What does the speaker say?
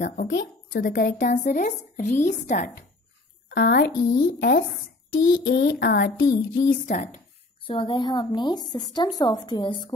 Okay, so the correct answer is restart. RESTART, restart. So अगर हम अपने system softwares को